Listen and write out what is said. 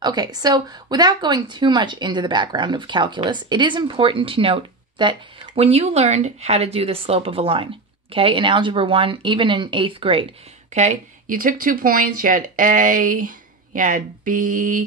Okay, so without going too much into the background of calculus, it is important to note that when you learned how to do the slope of a line, okay, in Algebra 1, even in 8th grade, okay, you took 2 points, you had A, you had B,